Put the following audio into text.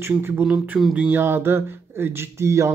Çünkü bunun tüm dünyada ciddi